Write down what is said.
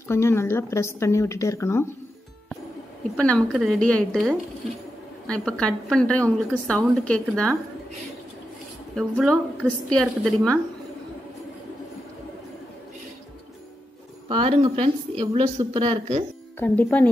கொஞ்சம் நல்லா ப்ரெஸ் பண்ணி விட்டுட்டே இருக்கணும். இப்போ நமக்கு ரெடி ஆகிட்டு நான் இப்போ கட் பண்ணுறேன். உங்களுக்கு சவுண்டு கேட்குதா? எவ்வளோ கிறிஸ்பியாக இருக்குது தெரியுமா? பாருங்கள் ஃப்ரெண்ட்ஸ், எவ்வளோ சூப்பராக இருக்குது. கண்டிப்பாக.